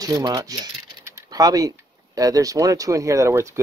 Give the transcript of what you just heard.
Too much. Probably, there's one or two in here that are worth good.